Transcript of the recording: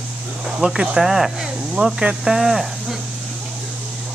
Look at that. Look at that.